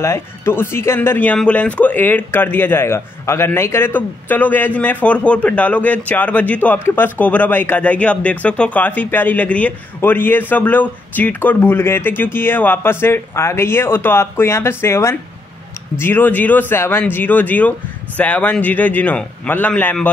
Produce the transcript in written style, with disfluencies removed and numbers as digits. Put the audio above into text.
है तो उसी के अंदर ये एम्बुलेंस को ऐड कर दिया जाएगा। अगर नहीं करे तो चलो गए जी, मैं 4 4 पे डालोगे 4 बजे तो आपके पास कोबरा बाइक आ जाएगी। आप देख सकते हो काफ़ी प्यारी लग रही है। और ये सब लोग चीट कोड भूल गए थे क्योंकि ये वापस से आ गई है। और तो आपको यहाँ पे 700 700 700 मतलब।